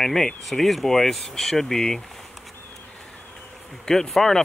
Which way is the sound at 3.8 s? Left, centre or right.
Centre.